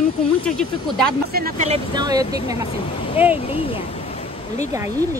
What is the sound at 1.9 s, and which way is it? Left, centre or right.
Speech, centre.